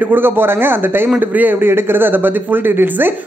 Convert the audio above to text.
கொடுக்க போகிறாங்க. அந்த டைமண்ட் ஃப்ரீயாக எப்படி எடுக்கிறது அதை பற்றி ஃபுல் டீட்டெயில்ஸ்.